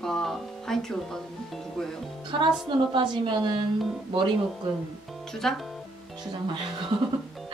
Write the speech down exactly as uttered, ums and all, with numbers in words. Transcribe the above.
하이큐로 따지면 누구예요? 카라슨으로 따지면은 머리 묶은 주장? 주장 말고.